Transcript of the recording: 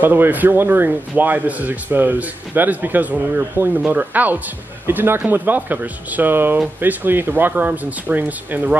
By the way, if you're wondering why this is exposed, that is because when we were pulling the motor out, it did not come with valve covers. So basically the rocker arms and springs and the